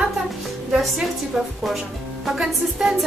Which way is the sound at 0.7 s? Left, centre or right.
Centre.